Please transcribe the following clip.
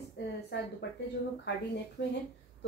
साथ दुपट्टे जो है खाड़ी नेट में है। तो।